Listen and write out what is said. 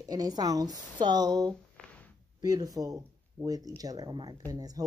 And they sound so beautiful with each other. Oh my goodness.